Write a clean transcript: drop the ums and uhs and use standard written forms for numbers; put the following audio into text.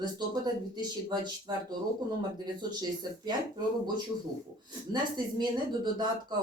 Листопада 2024 року номер 965 про робочу групу. Внести зміни до додатка.